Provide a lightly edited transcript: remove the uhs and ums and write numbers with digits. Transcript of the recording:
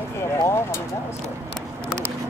For that ball, I mean, that was like really.